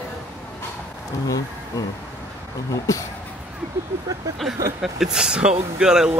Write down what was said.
It's so good. I love